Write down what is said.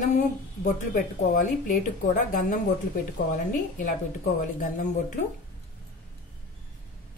గంధము బొట్లు పెట్టుకోవాలి. ప్లేటుకు కూడా గంధం బొట్లు పెట్టుకోవాలండి. ఇలా పెట్టుకోవాలి గంధం బొట్లు.